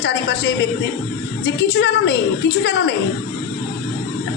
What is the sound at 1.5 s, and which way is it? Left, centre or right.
A man's voice, left.